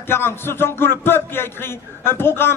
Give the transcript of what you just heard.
40. Ce sont que le peuple qui a écrit un programme.